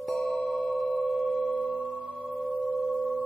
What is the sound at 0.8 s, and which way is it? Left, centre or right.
Singing bowl, centre.